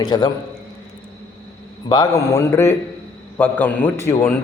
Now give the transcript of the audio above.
உபனிஷதம் பாகம் 1 பக்கம் 101.